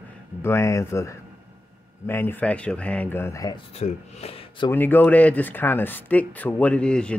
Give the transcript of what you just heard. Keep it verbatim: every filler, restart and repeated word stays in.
brands of manufacture of handguns, hats too. So when you go there, just kind of stick to what it is you're